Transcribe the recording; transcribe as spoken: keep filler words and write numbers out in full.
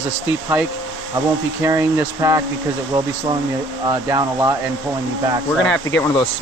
A steep hike. I won't be carrying this pack because it will be slowing me uh, down a lot and pulling me back. So. We're gonna have to get one of those.